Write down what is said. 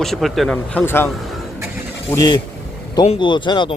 싶을 때는 항상 우리 동구 전하동.